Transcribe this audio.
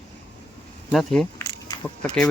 નથી, ફક્ત કેવી.